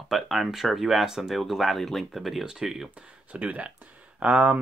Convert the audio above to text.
But I'm sure if you ask them, they will gladly link the videos to you. So do that.